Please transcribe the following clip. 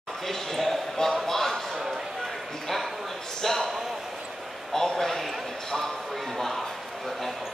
Competition, but Boxer, the Emperor himself, already a top three lock for Emperor.